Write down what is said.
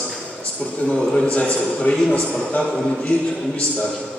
Спортивна організація "Україна", "Спартак", вони діють у містах.